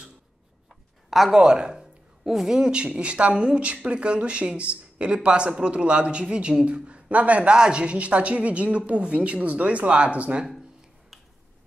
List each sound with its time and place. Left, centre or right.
1.1 s speech: centre
1.4 s a woman's voice: centre